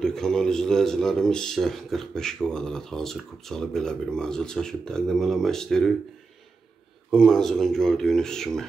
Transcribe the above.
Kanal izləyicilərimiz isə 45 kvadrat hazır kupçalı belə bir mənzil çəkib təqdim eləmək istəyirik. Bu mənzilin gördüyünüz kimi.